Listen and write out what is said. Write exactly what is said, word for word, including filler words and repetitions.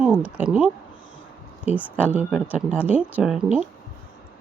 అందుకని తీసి కలిపి పెడుతుండాలి. చూడండి.